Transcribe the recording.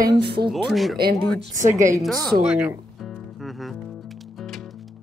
Painful too, and it's a game, so.